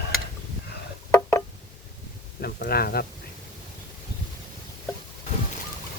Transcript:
น้ำปลาร้าครับ